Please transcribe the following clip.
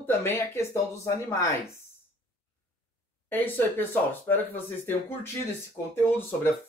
Também a questão dos animais. É isso aí, pessoal. Espero que vocês tenham curtido esse conteúdo sobre a